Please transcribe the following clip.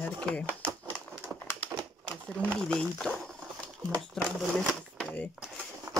Que hacer un videíto mostrándoles.